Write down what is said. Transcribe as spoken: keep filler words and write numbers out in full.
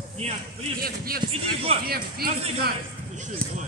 Нет, ближе. Бегай, бегай, Иди, Егор. Бегай, бегай. Разыгрывай.